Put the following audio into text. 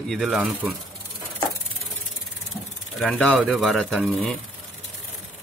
இதில் அனுப்பும். ரெண்டாவது வர தண்ணி.